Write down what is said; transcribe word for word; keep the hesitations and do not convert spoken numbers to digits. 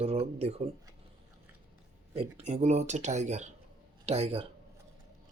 রোগ দেখুন, এগুলো হচ্ছে টাইগার, টাইগার।